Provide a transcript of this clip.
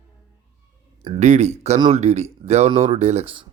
DD Kurnool DD Devanur deluxe.